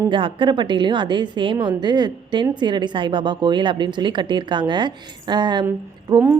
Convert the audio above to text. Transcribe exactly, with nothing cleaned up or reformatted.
இங்கே அக்கரைப்பட்டிலையும் அதே சேம் வந்து தென் சீரடி சாய்பாபா கோயில் அப்படின்னு சொல்லி கட்டியிருக்காங்க. ரொம்ப.